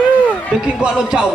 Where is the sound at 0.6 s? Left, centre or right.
Right.